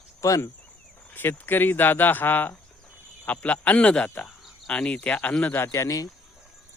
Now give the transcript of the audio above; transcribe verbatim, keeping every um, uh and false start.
पण शेतकरी दादा हा आपला अन्नदाता आणि त्या अन्नदात्याने.